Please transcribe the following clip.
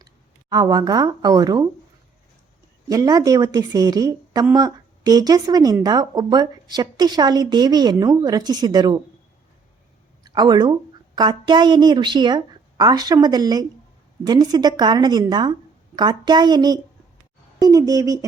ಆವಾಗ ಅವರು ಎಲ್ಲ ದೇವತೆ ಸೇರಿ ತಮ್ಮ ತೇಜಸ್ವಿನಿಂದ ಒಬ್ಬ ಶಕ್ತಿಶಾಲಿ ದೇವಿಯನ್ನು ರಚಿಸಿದರು. ಅವಳು ಕಾತ್ಯಾಯನಿ ಋಷಿಯ ಆಶ್ರಮದಲ್ಲಿ ಜನಿಸಿದ ಕಾರಣದಿಂದ ಕಾತ್ಯಾಯನಿ ದೇವಿ.